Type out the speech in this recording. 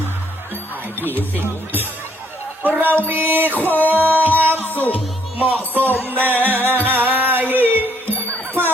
หายผีสิง เรามีความสุขเหมาะสมใน